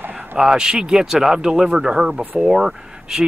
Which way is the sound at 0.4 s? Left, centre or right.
Centre.